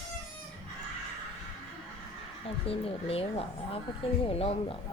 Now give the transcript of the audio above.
พาคินดูดนิ้วเหรอพาคินหิวนมเหรอ